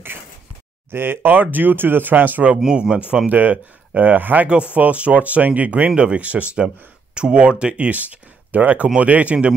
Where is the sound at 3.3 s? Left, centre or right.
Right.